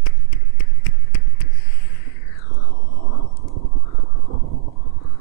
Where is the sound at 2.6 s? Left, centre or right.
Left.